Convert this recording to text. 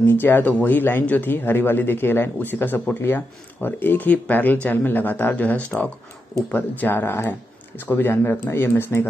नीचे आया तो वही लाइन जो थी हरी वाली, देखिए लाइन, उसी का सपोर्ट लिया और एक ही पैरेलल चैनल में लगातार जो है स्टॉक ऊपर जा रहा है। इसको भी ध्यान में रखना, ये मिस नहीं करना।